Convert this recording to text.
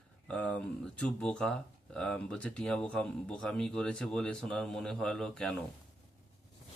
চুপ বোকা। বলছে টিয়া বোকামি করেছে বলে সোনার মনে হলো কেন?